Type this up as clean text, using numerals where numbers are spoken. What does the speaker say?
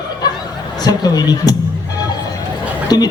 सारखं वहिनी तुम्ही.